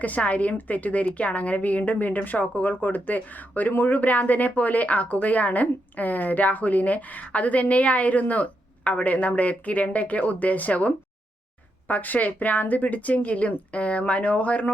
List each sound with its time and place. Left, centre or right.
0.0 s a woman's voice: left